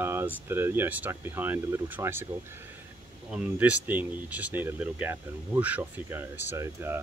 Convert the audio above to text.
Cars that are, you know, stuck behind a little tricycle. On this thing, you just need a little gap and whoosh, off you go. So